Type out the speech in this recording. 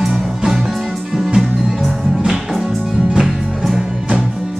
(no speech)